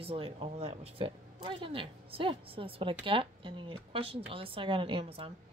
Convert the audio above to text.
Easily all that would fit right in there. So yeah, so that's what I got. Any questions? Oh, this I got on Amazon.